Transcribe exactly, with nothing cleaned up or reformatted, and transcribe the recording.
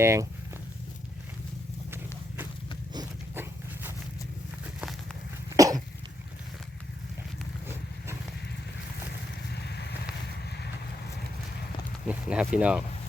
ง นี่นะครับพี่น้อง